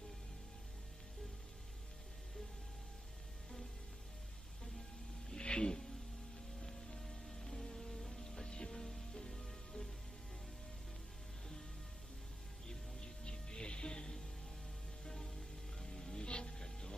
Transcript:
Ефим. Спасибо. И будет теперь коммунист, который.